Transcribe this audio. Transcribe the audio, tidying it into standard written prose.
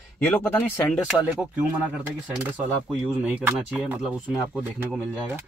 ये लोग पता नहीं सैंडिस्क वाले को क्यों मना करते हैं कि सैंडिस्क वाला आपको यूज़ नहीं करना चाहिए, मतलब उसमें आपको देखने को मिल जाएगा।